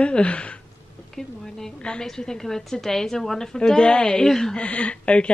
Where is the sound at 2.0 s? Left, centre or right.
Centre.